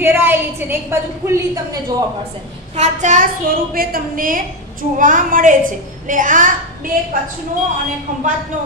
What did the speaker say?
ઘેરાયેલી છે ને એક બાજુ ખુલ્લી તમને જોવા મળશે, ખાંચા સ્વરૂપે તમને જોવા મળે છે. એટલે આ બે કચ્છનો અને ખંભાતનો.